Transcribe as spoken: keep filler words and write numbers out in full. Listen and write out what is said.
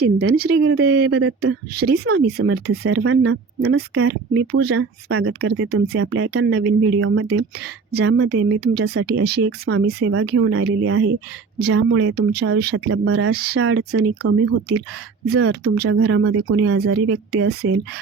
चिंतन श्री गुरुदेव दत्त. श्री स्वामी समर्थ. सर्वांना नमस्कार. मी पूजा स्वागत करते तुमचे आपल्या एका नवीन व्हिडिओमध्ये, ज्यामध्ये मी तुमच्यासाठी अशी एक स्वामी सेवा घेऊन आलेली आहे, ज्यामुळे तुमच्या आयुष्यातल्या बऱ्याचशा अडचणी कमी होतील. जर तुमच्या घरामध्ये कोणी आजारी व्यक्ती असेल.